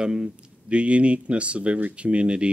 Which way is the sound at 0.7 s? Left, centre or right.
Right.